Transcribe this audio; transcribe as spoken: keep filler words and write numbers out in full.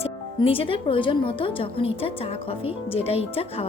নিজেদের প্রয়োজন মতো যখন ইচ্ছা চা, কফি যেটা ইচ্ছা খাওয়া।